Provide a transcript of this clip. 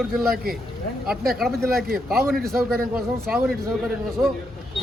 జిల్లాకి అట్నే కడప జిల్లాకి తాగునీటి సౌకర్యం కోసం, సాగునీటి సౌకర్యం కోసం.